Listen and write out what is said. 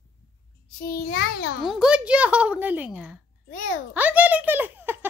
Sea lion. Good job! Ang galing ah. Real. Ang galing talaga.